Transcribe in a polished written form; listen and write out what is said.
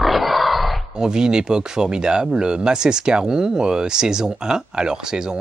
On vit une époque formidable, Mas Escaron, saison 1. Alors saison